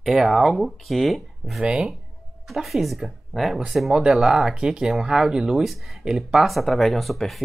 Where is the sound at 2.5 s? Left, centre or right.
Centre.